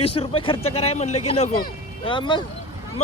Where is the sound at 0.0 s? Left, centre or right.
Centre.